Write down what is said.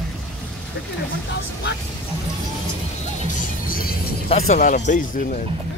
That's a lot of bass in there.